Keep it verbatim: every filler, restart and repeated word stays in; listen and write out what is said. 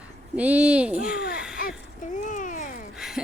นี่ Äpple.